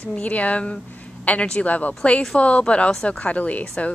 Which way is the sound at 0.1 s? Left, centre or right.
Left.